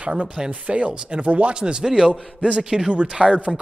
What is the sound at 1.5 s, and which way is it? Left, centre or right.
Speech, right.